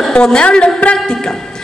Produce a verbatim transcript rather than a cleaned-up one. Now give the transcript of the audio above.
Ponerlo en práctica.